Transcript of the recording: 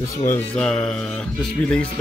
This was this released.